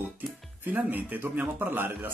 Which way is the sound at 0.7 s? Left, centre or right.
Right.